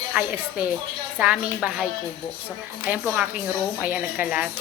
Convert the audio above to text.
Ay este, sa aming bahay kubo. So, ayan po ang aking room. Ayan, nagkalat.